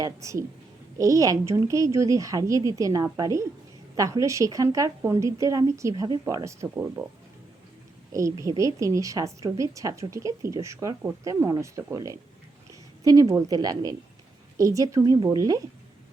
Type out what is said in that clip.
যাচ্ছি, এই একজনকেই যদি হারিয়ে দিতে না পারি, তাহলে সেখানকার পণ্ডিতদের আমি কিভাবে পরাস্ত করব। এই ভেবে তিনি শাস্ত্রবিদ ছাত্রটিকে তিরস্কার করতে মনস্থ করলেন। তিনি বলতে লাগলেন, এই যে তুমি বললে।